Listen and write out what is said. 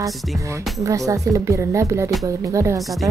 Investasi lebih rendah bila dibandingkan dengan kantor.